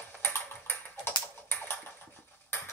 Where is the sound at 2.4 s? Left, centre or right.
Left.